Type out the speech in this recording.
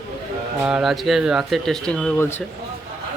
আর আজকে রাতে টেস্টিং হবে বলছে।